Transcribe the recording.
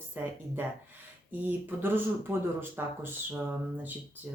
Все іде. І подорож також, значить,